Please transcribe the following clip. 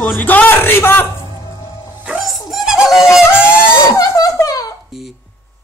Corri, corri, va!